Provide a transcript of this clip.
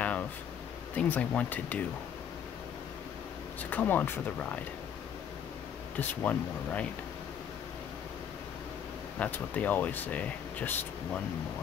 Have things I want to do. So come on for the ride. Just one more, right? That's what they always say. Just one more.